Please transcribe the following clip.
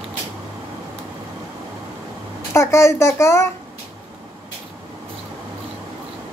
তাকাই তাকা।